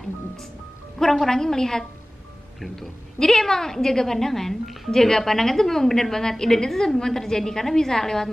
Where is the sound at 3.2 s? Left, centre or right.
Centre.